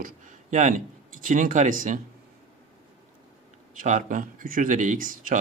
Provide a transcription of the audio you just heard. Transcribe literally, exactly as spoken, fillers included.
Yani ikinin karesi çarpı üç üzeri x çarpı.